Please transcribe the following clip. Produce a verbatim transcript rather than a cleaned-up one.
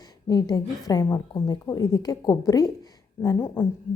ನೀಟಾಗಿ ಫ್ರೈ ಮಾಡ್ಕೊಬೇಕು. ಇದಕ್ಕೆ ಕೊಬ್ಬರಿ ನಾನು ಒಂದು.